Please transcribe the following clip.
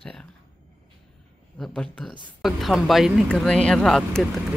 ज़बरदस्त। वक्त हम बाहर निकल रहे हैं रात के।